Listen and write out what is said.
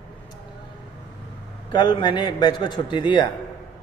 कल मैंने एक बैच को छुट्टी दिया।